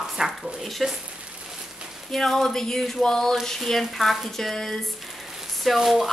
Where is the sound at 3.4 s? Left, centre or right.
Centre.